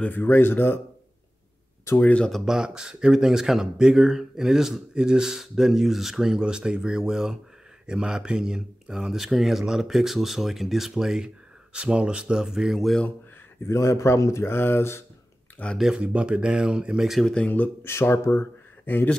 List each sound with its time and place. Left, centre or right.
0.1 s speech: left
2.0 s speech: left
2.4 s speech: centre
13.7 s a man's voice: left
14.5 s speech: left
15.6 s speech: left
16.0 s speech: right
17.8 s speech: left
18.9 s speech: left